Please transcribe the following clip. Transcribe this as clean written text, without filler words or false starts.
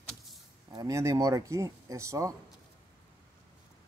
A minha demora aqui é só.